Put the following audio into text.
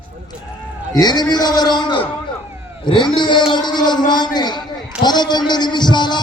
ఎనిమిదవ రౌండ్ 2000 అడుగుల దూరాన్ని 11 నిమిషాల.